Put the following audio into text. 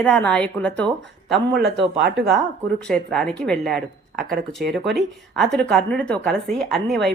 సేనానాయకులతో తమ్ముళ్లతో పాటుగా కురుక్షేత్రానికి వెళ్ళాడు. అక్కడకు చేరుకొని అతడు కర్ణుడితో కలిసి అన్ని